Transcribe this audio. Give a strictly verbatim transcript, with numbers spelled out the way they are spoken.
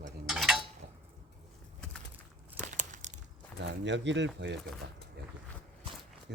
버린 게 있고. 그 다음 여기를 보여줘봐. 여기.